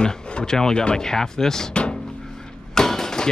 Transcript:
Which I only got like half this.